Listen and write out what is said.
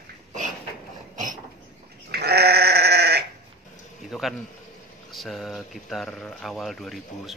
Itu kan sekitar awal 2019.